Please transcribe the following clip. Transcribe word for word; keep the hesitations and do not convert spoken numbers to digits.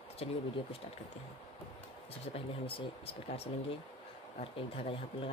तो चलिए वीडियो को स्टार्ट करते हैं। तो सबसे पहले हम इसे इस प्रकार से लेंगे और एक धागा यहाँ पर लगा।